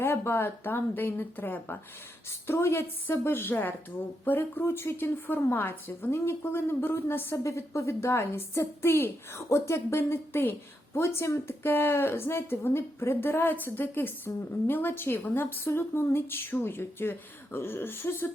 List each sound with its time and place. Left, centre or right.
0.0 s a woman's voice: left